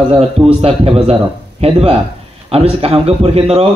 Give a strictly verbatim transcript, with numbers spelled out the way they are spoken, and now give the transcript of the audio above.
Two star thebajak rok hedba ano kaham ke porkhe norok.